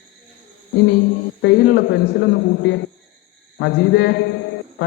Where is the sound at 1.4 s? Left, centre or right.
Left.